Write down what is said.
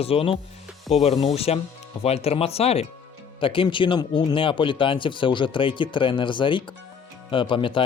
Сезону повернувся Вальтер Мацарі. Таким чином, у неаполітанців це вже третій тренер за рік. Пам'ятаємо,